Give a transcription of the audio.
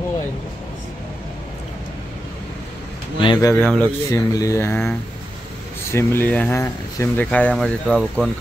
यहीं पे अभी हम लोग सिम लिए हैं, सिम दिखाया अमरजीत बाबू कौन।